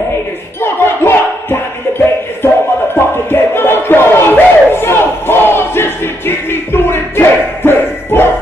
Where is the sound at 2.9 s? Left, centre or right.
Left.